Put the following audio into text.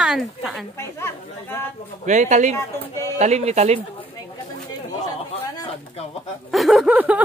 Saan? Saan? Wey, talim. Talim, talim.